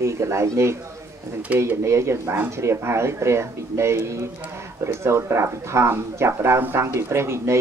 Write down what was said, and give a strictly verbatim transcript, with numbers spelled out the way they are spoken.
កន្លែងនេះសង្គាយនាយើងបានជ្រាបហើយ ព្រះវិន័យ ព្រះសូត្រ ព្រះអភិធម្ម ចាប់ផ្ដើមតាំងពីព្រះវិន័យ។